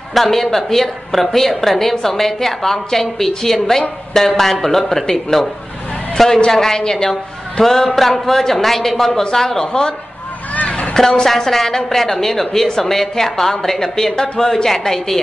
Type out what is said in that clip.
ដ៏មានប្រភាព្រះនាមសុមេធៈ ព្រះអង្គចេញពីឈានវិញទៅបានពលុតប្រទីបនោះ។ ធ្វើអញ្ចឹងឯងញាតិញោម ធ្វើប្រឹងធ្វើចំណែកនៃបុណ្យកុសលរហូតក្នុងសាសនានឹង ព្រះដ៏មានព្រះភិក្ខសុមេធៈព្រះអង្គបរិនិព្វានទៅធ្វើចេតិយទៀត។